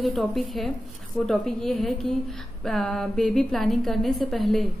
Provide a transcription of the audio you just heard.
जो टॉपिक है वो टॉपिक ये है कि बेबी प्लानिंग करने से पहले।